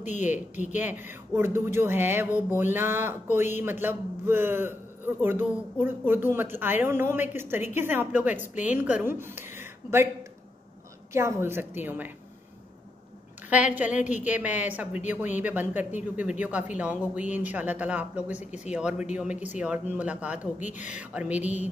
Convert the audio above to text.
है, ठीक है। उर्दू जो है वो बोलना कोई मतलब उर्दू मतलब I don't know मैं किस तरीके से आप लोगों को एक्सप्लेन करूं, बट क्या बोल सकती हूँ मैं। खैर चलें ठीक है, मैं सब वीडियो को यहीं पे बंद करती हूँ क्योंकि वीडियो काफ़ी लॉन्ग हो गई है। इंशाअल्लाह ताला आप लोगों से किसी और वीडियो में किसी और दिन मुलाकात होगी। और मेरी।